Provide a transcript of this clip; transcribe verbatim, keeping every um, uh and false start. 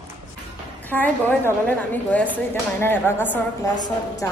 খাই বৈ তললৈ নামি গৈ আছোঁ। এতিয়া মাইনাৰ এবাকাছৰ ক্লাছত যাম।